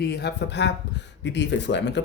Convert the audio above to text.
ๆครับ สภาพดีๆ สวยๆ มันก็